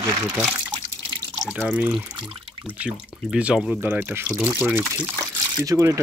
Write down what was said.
ভুট্টা, এটা আমি বীজ অমৃত দ্বারা এটা শোধন করে নিচ্ছি। কিছুক্ষণ এটা।